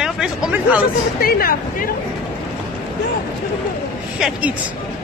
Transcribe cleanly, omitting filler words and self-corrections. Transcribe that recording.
Opeens om en oud. Meteen na, ken je dat? Ja, gek iets.